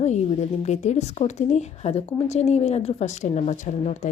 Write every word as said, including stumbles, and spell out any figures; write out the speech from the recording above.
ಈ ವಿಡಿಯೋ ನಿಮಗೆ ತಿಳಿಸ್ಕೊಡ್ತೀನಿ. ಅದಕ್ಕೂ ಮುಂಚೆ ನೀವೇನಾದರೂ ಫಸ್ಟ್ ಟೈಮ್ ನಮ್ಮ ಚಾನಲ್ ನೋಡ್ತಾ